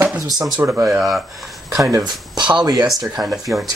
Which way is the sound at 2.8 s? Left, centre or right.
Centre.